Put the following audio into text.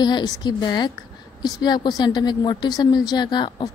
ये है इसकी बैक, इस पर आपको सेंटर में एक मोटिव सा मिल जाएगा और।